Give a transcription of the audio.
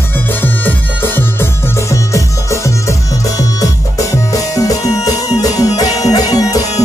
(no speech)